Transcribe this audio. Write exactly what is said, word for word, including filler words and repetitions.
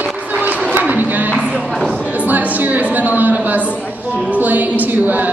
Thank you so much for coming, you guys. This last year has been a lot of us playing to uh,